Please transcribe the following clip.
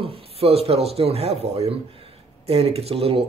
Fuzz pedals don't have volume, and it gets a little